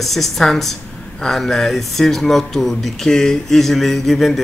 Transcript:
Resistant, and it seems not to decay easily given the